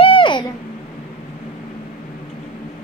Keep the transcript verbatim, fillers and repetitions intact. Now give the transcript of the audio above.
In.